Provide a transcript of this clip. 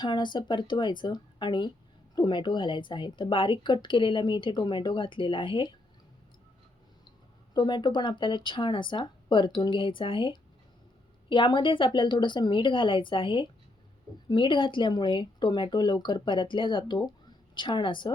छान असं परतवायचं आणि टोमॅटो घालायचा आहे. तर बारीक कट केलेला मी इथे टोमॅटो घातलेला आहे. टोमॅटो पण आपल्याला छान असा परतून घ्यायचा आहे. यामध्येच आपल्याला थोडंसं मीठ घालायचं आहे. मीठ घातल्यामुळे टोमॅटो लवकर परतल्या जातो छान असं.